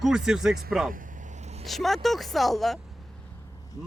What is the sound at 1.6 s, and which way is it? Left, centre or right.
Speech, centre.